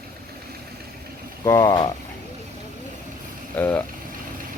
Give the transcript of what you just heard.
ก็